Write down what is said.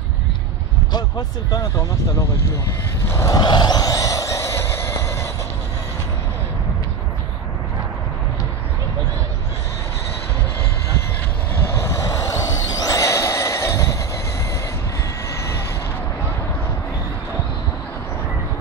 כל סרטון אתה אומר שאתה לא רואה כלום.